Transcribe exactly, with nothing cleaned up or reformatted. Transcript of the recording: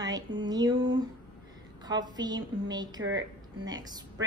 My new coffee maker Nespresso.